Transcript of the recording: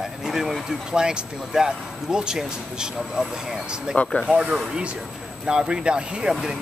And even when we do planks and things like that, we will change the position of the hands to make it harder or easier. Now I bring it down here, I'm getting